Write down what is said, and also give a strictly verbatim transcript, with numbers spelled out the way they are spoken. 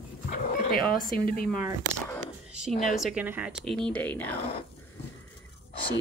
But they all seem to be marked. She knows they're gonna hatch any day now. She